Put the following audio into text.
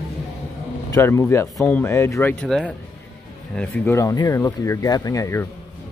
Try to move that foam edge right to that. And if you go down here and look at your gapping at your